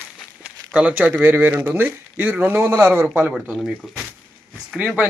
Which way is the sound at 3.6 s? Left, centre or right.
Centre.